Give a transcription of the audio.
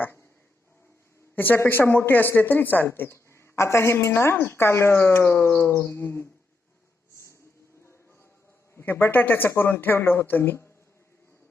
ह्याच्यापेक्षा मोठे असले तरी चालते. आता हे मी ना काल हे बटाट्याचं करून ठेवलं होतं मी.